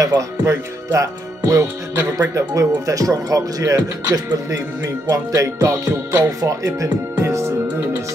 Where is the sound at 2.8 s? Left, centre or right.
Right.